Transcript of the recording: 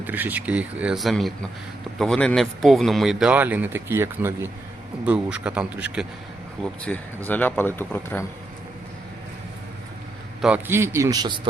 Трішечки їх замітно. Тобто вони не в повному ідеалі, не такі, як нові. Беушка там трішки хлопці заляпали, то протрем. Так, і інша сторона.